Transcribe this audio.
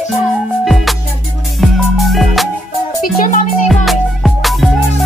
Picture mami na.